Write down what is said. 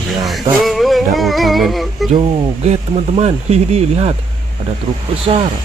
Ternyata ada Ultraman joget teman-teman. Hihi, lihat, ada truk besar.